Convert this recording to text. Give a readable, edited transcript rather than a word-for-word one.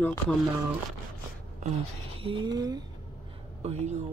Gonna come out of here, or he gonna